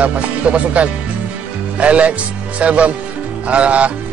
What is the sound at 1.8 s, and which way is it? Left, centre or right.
Speech, right.